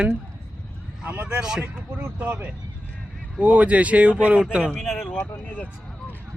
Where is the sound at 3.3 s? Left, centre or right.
Centre.